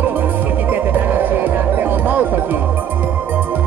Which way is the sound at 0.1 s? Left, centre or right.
Right.